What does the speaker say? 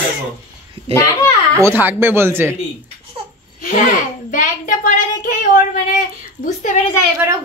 ও থাকবে বলছে। হ্যাঁ, ব্যাগটা পরা দেখেই ওর মানে বুঝতে পেরে যায় এবার ও।